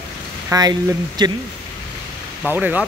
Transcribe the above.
209. Mẫu này góp.